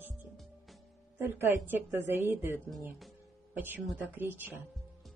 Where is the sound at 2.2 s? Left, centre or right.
Right.